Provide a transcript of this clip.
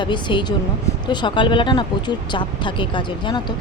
সেই জন্য। তো সকালবেলাটা না প্রচুর চাপ থাকে কাজের, জানো তো।